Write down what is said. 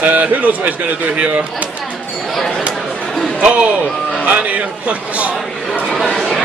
Who knows what he's going to do here? Oh, anti-air punch.